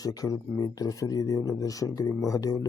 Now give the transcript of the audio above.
ખેડૂત મિત્રો, સૂર્યદેવના દર્શન કરી મહાદેવના.